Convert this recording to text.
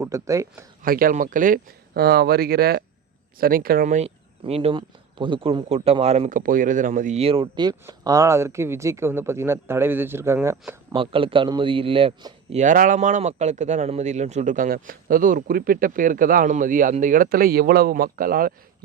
கூட்டத்தை. ஆகையால் மக்களே, வருகிற சனிக்கிழமை மீண்டும் பொதுக்குழு கூட்டம் ஆரம்பிக்கப் போகிறது நமது ஈரோட்டில். ஆனால் அதற்கு விஜய்க்கு வந்து பார்த்திங்கன்னா தடை விதிச்சிருக்காங்க. மக்களுக்கு அனுமதி இல்லை, ஏராளமான மக்களுக்கு தான் அனுமதி இல்லைன்னு சொல்லியிருக்காங்க. அதாவது ஒரு குறிப்பிட்ட பேருக்கு தான் அனுமதி. அந்த இடத்துல எவ்வளவு மக்களால்